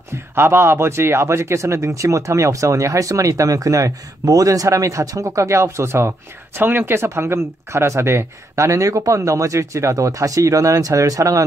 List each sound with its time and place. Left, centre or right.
0.4 s speech: right